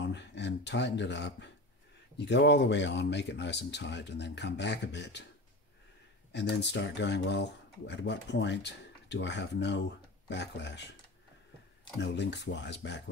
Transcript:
And tightened it up. You go all the way on, make it nice and tight, and then come back a bit, and then start going, well, at what point do I have no backlash, no lengthwise backlash?